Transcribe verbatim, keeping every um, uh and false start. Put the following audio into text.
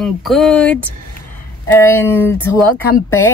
Good and welcome back.